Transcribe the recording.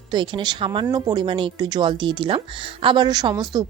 তো এখানে সামান্য পরিমাণে একটু জল দিয়ে দিলাম। আবারও সমস্ত।